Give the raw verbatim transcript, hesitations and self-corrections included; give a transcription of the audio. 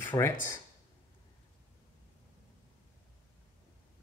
Fret.